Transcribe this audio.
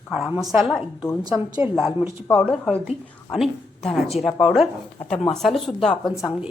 काळा मसाला 1-2 चमचे, लाल मिरची पावडर, हळदी आणि धना जिरा पावडर. आता मसालेसुद्धा आपण चांगले.